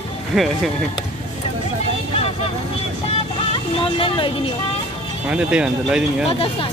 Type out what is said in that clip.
मम्मीलाई पनि लैदिने हो। होइन, त्यही भन्छ, लैदिने हो।